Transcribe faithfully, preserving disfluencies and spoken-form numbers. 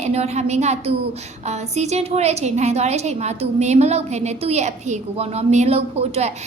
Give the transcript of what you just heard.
အနော်ရထာမင်းကသူအာစီးချင်းထိုးတဲ့အချိန်နိုင်သွားတဲ့အချိန်မှာသူမင်းမလုပ်ဘဲနဲ့သူ့ရဲ့အဖေကိုပေါ့နော်မင်းလုပ်ဖို့အတွက်။